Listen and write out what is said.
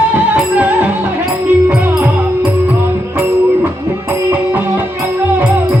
आहे.